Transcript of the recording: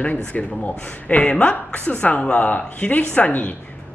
ないんですけれども、マックスさんは秀久に。